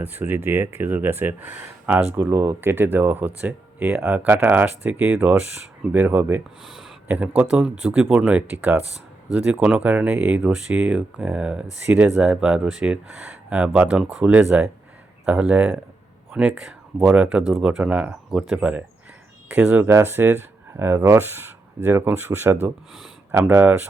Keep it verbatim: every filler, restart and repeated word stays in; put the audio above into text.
ছুরি দিয়ে খেজুর গাছের আঁশগুলো কেটে দেওয়া হচ্ছে। এই কাটা আঁশ থেকেই রস বের হবে। এখন কত ঝুঁকিপূর্ণ একটি কাজ। যদি কোনো কারণে এই রশি ছিঁড়ে যায় বা রশির বাঁধন খুলে যায়, তাহলে অনেক বড় একটা দুর্ঘটনা ঘটতে পারে। খেজুর গাছের রস যেরকম সুস্বাদু, আমরা।